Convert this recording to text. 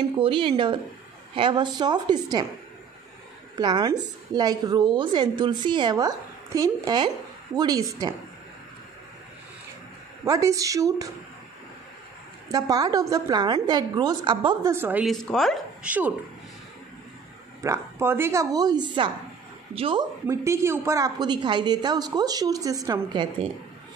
And coriander have a soft stem. Plants like rose and tulsi have a thin and woody stem. What is shoot? The part of the plant that grows above the soil is called shoot. पौधे का वो हिस्सा जो मिट्टी के ऊपर आपको दिखाई देता है उसको शूट सिस्टम कहते हैं।